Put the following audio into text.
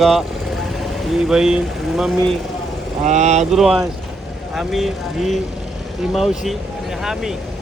ही बहीण, ही मम्मी, हा ध्रुवांश, आम्ही, ही ही मावशी आणि हा मी.